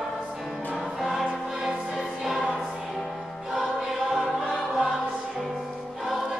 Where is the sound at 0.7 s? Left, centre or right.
Centre.